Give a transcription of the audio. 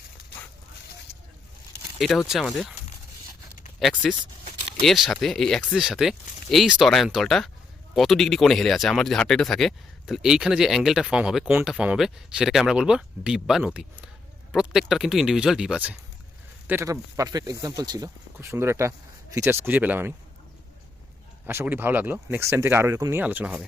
এটা হচ্ছে আমাদের অ্যাক্সিস, এর সাথে এই অ্যাক্সিসের সাথে এই স্তরায়ন তলটা কত ডিগ্রি কোণে হেলে আছে। আমার যদি হাতটা এটা থাকে, তাহলে এইখানে যে অ্যাঙ্গেলটা ফর্ম হবে, কোণটা ফর্ম হবে, সেটাকে আমরা বলবো ডিপ বা নতি। প্রত্যেকটার কিন্তু ইন্ডিভিজুয়াল ডিপ আছে। তো এটা একটা পারফেক্ট এক্সাম্পল ছিল, খুব সুন্দর একটা ফিচার্স খুঁজে পেলাম আমি। আশা করি ভালো লাগলো। নেক্সট টাইম থেকে আরও এরকম নিয়ে আলোচনা হবে।